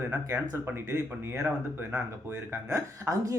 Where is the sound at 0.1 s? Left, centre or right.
Right.